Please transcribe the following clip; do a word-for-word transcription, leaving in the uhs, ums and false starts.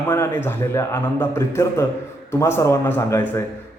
आगमनाने झालेल्या आनंदाप्रित्यर्थ तुम्हा सर्वांना सांगायचं आहे.